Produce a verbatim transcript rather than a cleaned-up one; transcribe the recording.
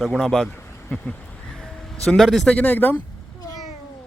सगुणाबाग सुंदर दिसते की नाही एकदम?